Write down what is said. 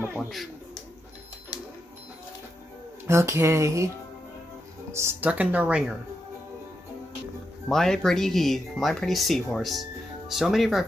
A bunch. Okay. Stuck in the wringer. My pretty seahorse. So many of our